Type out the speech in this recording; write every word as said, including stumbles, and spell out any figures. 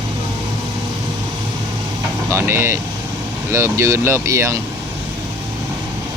ตอนนี้ เริ่มยืนเริ่มเอียง